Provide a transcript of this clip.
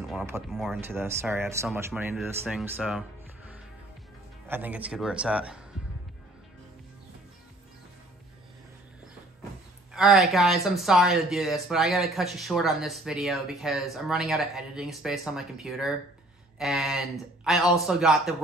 Want to put more into this. Sorry, I have so much money into this thing, so I think it's good where it's at. All right, guys, I'm sorry to do this, but I gotta cut you short on this video because I'm running out of editing space on my computer. And I also got the